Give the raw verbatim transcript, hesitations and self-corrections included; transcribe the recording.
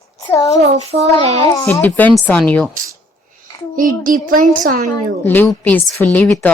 So far as It depends on you, it depends on you, live peacefully with.